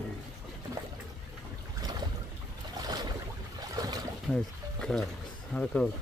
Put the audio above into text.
Nice cars.